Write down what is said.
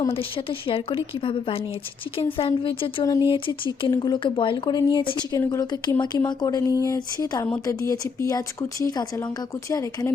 তোমাদের সাথে শেয়ার করি কিভাবে বানিয়েছি। চিকেন স্যান্ডউইচের জন্য নিয়েছি চিকেনগুলোকে বয়েল করে নিয়েছি, চিকেনগুলোকে কিমা কিমা করে নিয়েছি, তার মধ্যে দিয়েছি পেঁয়াজ কুচি, কাঁচা লঙ্কা কুচি, আর এখানে।